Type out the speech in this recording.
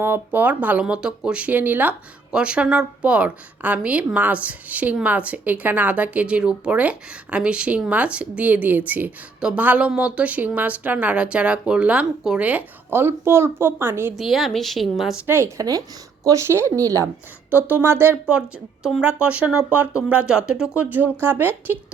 পর ভালো মতো কষিয়ে নিলাম। কষানোর পর আমি মাছ, শিং মাছ এখানে আধা কেজির উপরে আমি শিং মাছ দিয়ে দিয়েছি। তো ভালো মতো শিং মাছটা নাড়াচাড়া করলাম, করে অল্প অল্প পানি দিয়ে আমি শিং মাছটা এখানে কষিয়ে নিলাম। তো তোমরা কষানোর পর তোমরা যতটুকু ঝোল খাবে ঠিক।